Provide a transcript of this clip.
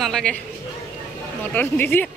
নালাগে, মটন দি দিয়া।